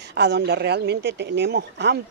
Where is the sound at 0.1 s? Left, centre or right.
Right.